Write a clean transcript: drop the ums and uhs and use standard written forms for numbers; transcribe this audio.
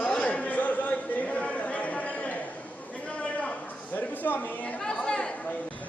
జరుపు స్వామి.